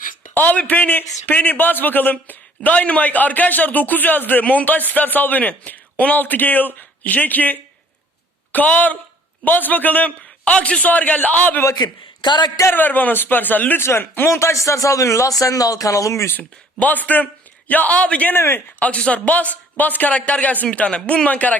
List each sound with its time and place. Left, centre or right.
0.3 s a man's voice: left
11.6 s a man's voice: left
12.6 s speech: left
14.3 s a man's voice: left
16.8 s a man's voice: left
18.3 s speech: left
18.8 s a man's voice: centre